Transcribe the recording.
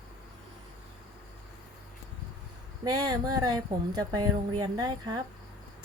แม่ เมื่อไรผมจะไปโรงเรียนได้ครับ